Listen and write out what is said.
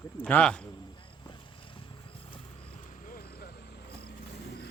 હા.